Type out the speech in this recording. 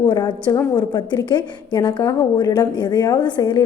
ஓர் அச்சகம், ஒரு பத்திரிகை, எனக்காக ஓரிடம். எதையாவது செயலில்.